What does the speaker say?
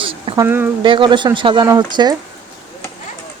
এখন ডেকোরেশন সাজানো হচ্ছে।